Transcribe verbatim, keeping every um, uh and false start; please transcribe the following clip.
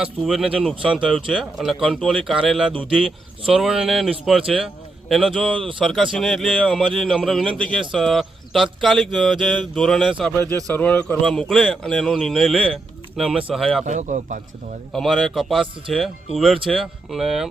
તુવેરને જે નુકસાન થયું છે અને કંટોલી, કારેલા, દૂધી સર્વને નિષ્ફળ છે. એનો જો સરકારશ્રીને એટલી અમારી નમ્ર વિનંતી કે સ- તાત્કાલિક જે ધોરણે આપણે જે સર્વે કરવા મોકલે અને એનો નિર્ણય લે અને અમને સહાય આપે. કયો કયો પાક છે તમારે? અમારે કપાસ છે, તુવેર છે અને.